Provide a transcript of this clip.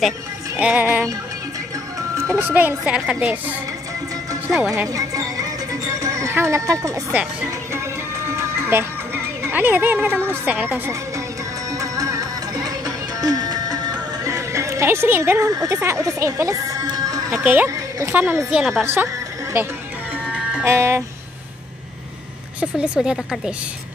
مش باين السعر قداش. شنو هو هذا؟ نحاول نلقى لكم السعر. باه عليه هذايا، ما هذا ماهوش سعر، نشوف 20 درهم و99 فلس هكايا. الخامة مزيانه برشا. باه شوفوا الأسود هذا قداش.